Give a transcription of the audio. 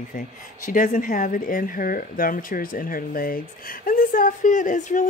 Anything. She doesn't have it in her, the armatures in her legs. And this outfit is really